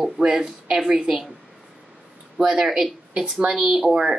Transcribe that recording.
With everything, whether it's money or